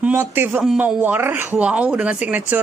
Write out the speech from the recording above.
Motif mawar, wow, dengan signature.